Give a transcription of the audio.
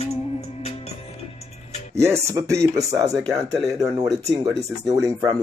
Yes, my people, so as I can tell you, you don't know the thing, but this is New Link from